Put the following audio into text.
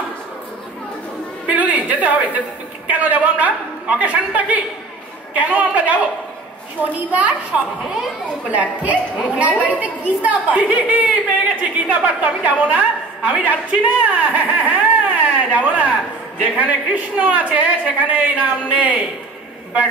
পিলুদি, যেতে হবে। কেন যাবো আমরা? অকেশনটা কি? কেন আমরা যাব? শনিবার সকলের মঙ্গলার্থে ওনার বাড়িতে গীতা পাঠ। পেয়ে গেছি গীতা পাঠ। তো আমি যাবো না, আমি যাচ্ছি না, হ্যাঁ যাবো না। যেখানে কৃষ্ণ আছে সেখানে এই নাম নেই।